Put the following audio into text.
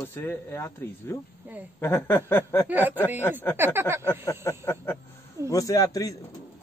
Você é atriz, viu? É. Atriz. Você é atriz.